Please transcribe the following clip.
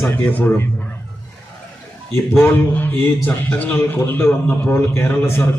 ആക്കിയപ്പോഴും ഇപ്പോൾ ഈ ചട്ടങ്ങൾ കൊണ്ടുവന്നപ്പോൾ കേരള സർക്കാർ.